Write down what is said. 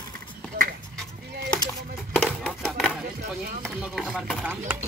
Dobra, prawie, prawie, tylko nie idź tą nogą za bardzo tam.